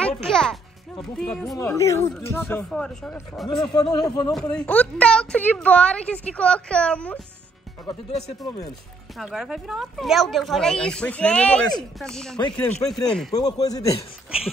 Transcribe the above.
Tá bom, tá bom, Laura. Meu Deus. Joga fora, joga fora. Não, não, não, não, não, peraí. O tanto de bórax que colocamos. Agora tem que endurecer pelo menos. Agora vai virar uma pedra. Meu Deus, olha isso, põe creme, gente. Tá virando. Põe creme, põe creme. Põe uma coisa aí dentro.